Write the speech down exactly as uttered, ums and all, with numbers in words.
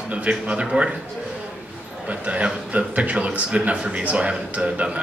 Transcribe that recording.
The VIC motherboard, but I have the picture looks good enough for me, so I haven't uh, done that.